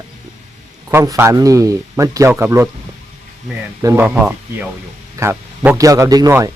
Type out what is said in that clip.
ความฝันนี่มันเกี่ยวกับรถ แม่น แม่นบ่พ่อ เพราะว่ามันสิเกี่ยวอยู่ ครับบ่เกี่ยวกับเด็กน้อย